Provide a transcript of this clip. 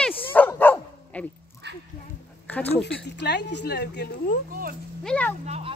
Abby. Gaat goed. Vindt die kleintjes leuk, hè, Lou? Willow.